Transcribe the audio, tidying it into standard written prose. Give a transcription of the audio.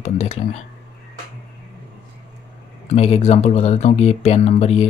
अपन देख लेंगे। मैं एक एग्जांपल बता देता हूँ कि ये पैन नंबर ये।